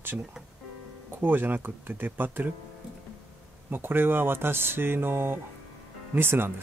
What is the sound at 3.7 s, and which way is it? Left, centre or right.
Speech, right.